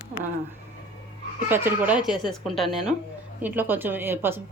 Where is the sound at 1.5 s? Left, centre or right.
Centre.